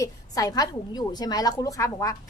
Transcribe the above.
ใส่ผ้าถุงอยู่ใช่ไหมแล้วคุณลูกค้าบอกว่า